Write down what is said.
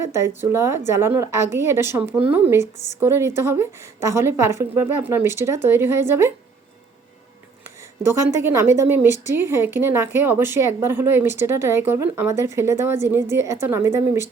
তাই চুলা জ্বালানোর আগেই এটা সম্পূর্ণ মিক্স করে নিতে হবে, তাহলে পারফেক্টভাবে আপনার মিষ্টিটা তৈরি হয়ে যাবে। দোকান থেকে নামি দামি মিষ্টি কিনে না খেয়ে অবশ্যই একবার হলেও এই মিষ্টিটা ট্রাই করবেন। আমাদের ফেলে দেওয়া জিনিস দিয়ে এত নামি দামি মিষ্টি।